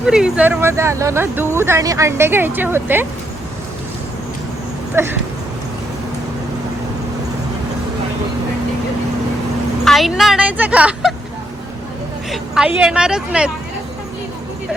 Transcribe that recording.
Freezer मध्ये आलो ना, दूध आणि अंडे घ्यायचे होते. तर आईंना आणायचं का? आई येणारच नाहीत.